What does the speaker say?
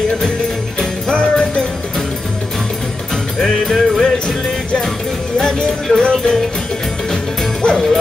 Believe for a day. And the way she looked at me, I knew the romance. Well,